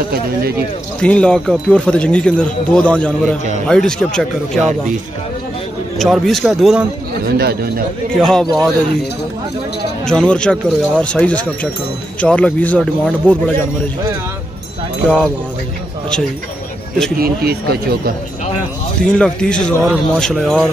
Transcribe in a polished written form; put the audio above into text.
3 लाख का प्योर फतेह जंगी के अंदर दो दांत जानवर है। हाइट इसकी अब चेक करो, क्या बात। 4.20 का दो दांत, क्या बात है जी। जानवर चेक करो यार, साइज इसका चेक करो। 4,20,000 डिमांड, बहुत बड़ा जानवर है जी, क्या बात है जी। अच्छा जी, इसकी 3.30 का चौका, 3,30,000। और माशाल्लाह यार।